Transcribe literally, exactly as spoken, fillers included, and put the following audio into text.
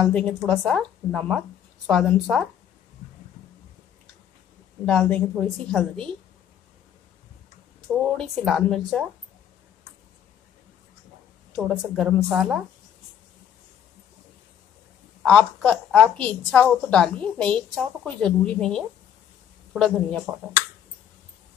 देंगे थोड़ा सा नमक स्वाद अनुसार, डाल देंगे थोड़ी सी हल्दी, थोड़ी सी लाल मिर्चा, थोड़ा सा गरम मसाला। आपका आपकी इच्छा हो तो डालिए, नहीं इच्छा हो तो कोई ज़रूरी नहीं है। थोड़ा धनिया पाउडर।